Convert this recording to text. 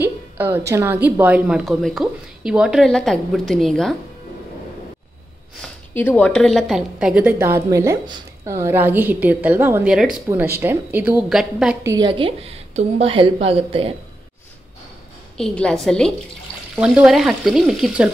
ಚೆನ್ನಾಗಿ ಬಾಯ್ಲ್ ಮಾಡ್ಕೊಬೇಕು. ಈ ವಾಟರೆಲ್ಲ ತೆಗೆದ್ಬಿಡ್ತೀನಿ ಈಗ. ಇದು ವಾಟರೆಲ್ಲ ತೆಗೆದಿದ್ದಾದಮೇಲೆ ರಾಗಿ ಹಿಟ್ಟಿರುತ್ತಲ್ವ, ಒಂದೆರಡು ಸ್ಪೂನ್ ಅಷ್ಟೇ. ಇದು ಗಟ್ ಬ್ಯಾಕ್ಟೀರಿಯಾಗೆ ತುಂಬ ಹೆಲ್ಪ್ ಆಗುತ್ತೆ. ಈ ಗ್ಲಾಸಲ್ಲಿ 1.5 ಹಾಕ್ತೀನಿ, ಮಿಕ್ಕಿದ ಸ್ವಲ್ಪ.